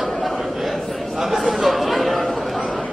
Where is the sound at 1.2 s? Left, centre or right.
Centre.